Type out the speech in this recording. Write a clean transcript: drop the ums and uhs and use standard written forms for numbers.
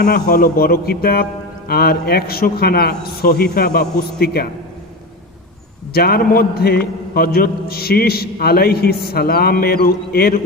হলো বড় কিতাব আর 100খানা সহিফা বা পুস্তিকা, যার মধ্যে হযরত শীশ আলাইহিস সালামের এর।